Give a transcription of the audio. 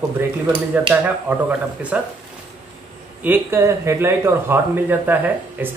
Brake lever मिल जाता है auto cut up के साथ। एक हेडलाइट और हॉर्न मिल जाता है।